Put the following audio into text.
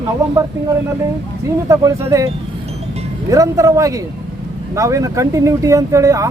November ತಿಂಗಳಿನಲ್ಲಿ ಸೀಮಿತಗೊಳಿಸದೆ ನಿರಂತರವಾಗಿ ನಾವೇನು ಕಂಟಿನ್ಯೂಟಿ ಅಂತೇಳಿ.